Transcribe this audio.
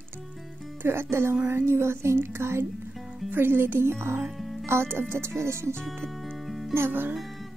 Pero at the long run, you will thank God for deleting you out of that relationship that never.